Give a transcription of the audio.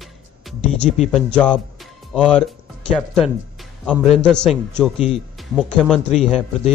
DGP Punjab और captain Amarinder Singh जो कि मुख्यमंत्री हैं प्रदेश।